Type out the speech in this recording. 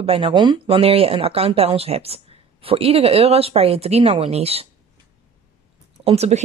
Bij Naron wanneer je een account bij ons hebt. Voor iedere euro spaar je 3 Naronies. Om te beginnen.